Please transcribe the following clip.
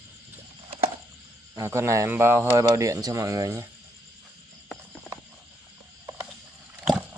Con này em bao hơi bao điện cho mọi người nhé.